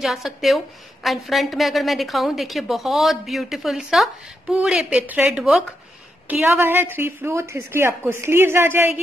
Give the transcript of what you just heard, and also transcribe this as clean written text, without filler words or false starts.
जा सकते हो। एंड फ्रंट में अगर मैं दिखाऊं, देखिए बहुत ब्यूटीफुल सा पूरे पे थ्रेड वर्क किया हुआ है, 3/4 इसकी आपको स्लीव्स आ जाएगी।